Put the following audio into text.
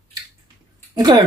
Okay.